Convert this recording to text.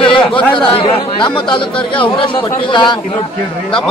ನಮ್ಮ ತಾಲೂಕರಿಗೆ ಅವಕಾಶ ಕೊಟ್ಟಿಲ್ಲ. ನಮ್ಮ.